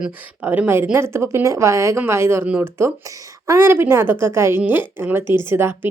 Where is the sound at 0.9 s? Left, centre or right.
Right.